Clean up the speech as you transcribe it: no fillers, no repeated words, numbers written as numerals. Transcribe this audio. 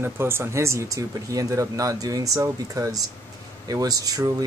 To post on his YouTube, but he ended up not doing so because it was truly